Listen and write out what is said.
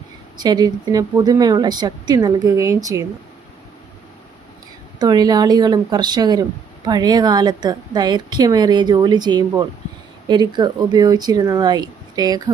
ശരീരത്തിന് പുതുമയുള്ള ശക്തി നൽകുകയും ചെയ്യുന്നു. തൊഴിലാളികളും കർഷകരും പഴയകാലത്ത് ദൈർഘ്യമേറിയ ജോലി ചെയ്യുമ്പോൾ എരുക്ക് ഉപയോഗിച്ചിരുന്നതായി രേഖ.